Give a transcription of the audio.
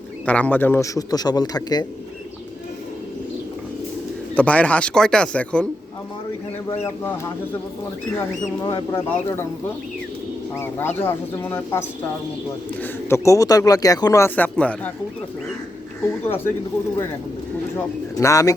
তার আম্মা যেন সুস্থ সবল থাকে। তো ভাইয়ের হাঁস কয়টা আছে এখন? আমার ওইখানে ভাই আপনার হাঁস আছে বর্তমানে, চীনা হাঁস আছে মনে হয় প্রায় 12-13টার মতো, আর রাজা হাঁস আছে মনে হয় 5টার মতো আর কি। তো কবুতরগুলো কি এখনো আছে আপনার? হ্যাঁ, কবুতর আছে ভাই, কবুতর আছে, কিন্তু কবুতর উড়াই না এখন, কবুতর সব। না, আমি।